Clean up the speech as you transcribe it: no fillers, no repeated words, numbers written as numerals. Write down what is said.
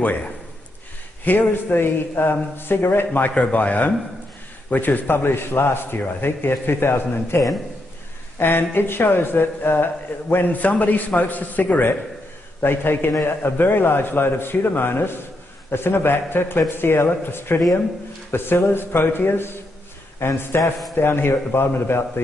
Everywhere. Here is the cigarette microbiome, which was published last year, I think, yes, 2010. And it shows that when somebody smokes a cigarette, they take in a very large load of Pseudomonas, Acinetobacter, Klebsiella, Clostridium, Bacillus, Proteus, and Staph down here at the bottom at about